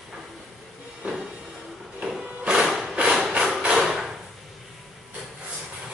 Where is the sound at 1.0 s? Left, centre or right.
Centre.